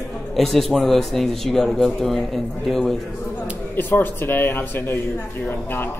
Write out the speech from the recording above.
It's just one of those things that you got to go through and deal with. As far as today, and obviously I know you're a non